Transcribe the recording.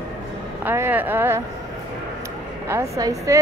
As I said.